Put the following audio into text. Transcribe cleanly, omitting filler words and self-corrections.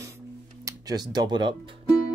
Just doubled up.